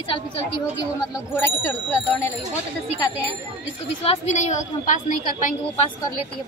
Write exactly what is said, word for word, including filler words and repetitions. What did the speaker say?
चाल भी चलती होगी वो मतलब घोड़ा की तरह पूरा दौड़ने लगी। बहुत अच्छा सिखाते हैं, जिसको विश्वास भी नहीं होगा कि हम पास नहीं कर पाएंगे वो पास कर लेती है।